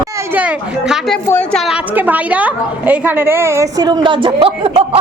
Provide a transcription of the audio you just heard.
এই যে খাটে পড়েছে। আর আজকে ভাইরা এইখানে রে এসি রুম দরজা বন্ধ।